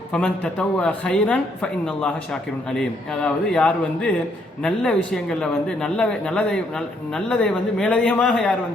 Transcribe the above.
ஃபமன் தத்தவ்வ ஹைரன் ஃபஇன்னல்லாஹ ஷாக்கிருன் அலீம். அதாவது யார் வந்து நல்ல விஷயங்களில் வந்து நல்லதை வந்து மேலதிகமாக யார் வந்து